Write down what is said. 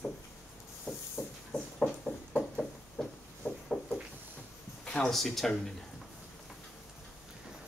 Calcitonin.